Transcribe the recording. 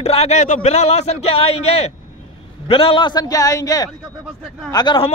आ गए तो बिना लाइसेंस के आएंगे, बिना लाइसेंस के आएंगे। अगर हम।